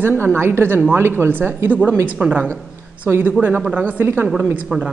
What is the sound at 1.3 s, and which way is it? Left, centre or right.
Speech, right.